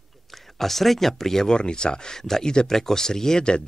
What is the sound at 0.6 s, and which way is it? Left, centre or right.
Speech, centre.